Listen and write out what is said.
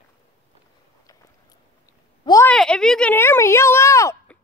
Wyatt, if you can hear me, yell out!